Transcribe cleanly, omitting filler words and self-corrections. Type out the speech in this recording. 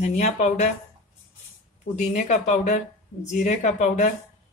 धनिया पाउडर, पुदीने का पाउडर, जीरे का पाउडर।